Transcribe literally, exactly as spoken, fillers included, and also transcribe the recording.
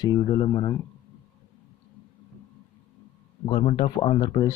ఈ వీడియోలో మనం గవర్నమెంట్ ఆఫ్ ఆంధ్రప్రదేశ్.